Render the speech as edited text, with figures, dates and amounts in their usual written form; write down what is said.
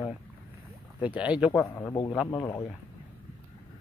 Trẻ trẻ chút á, nó bu lắm nó lội.